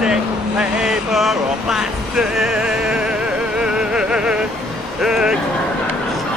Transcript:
Paper or plastic.